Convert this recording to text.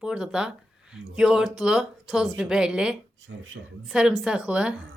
Burada da yoğurtlu, toz biberli, Sarımsaklı. Sarımsaklı.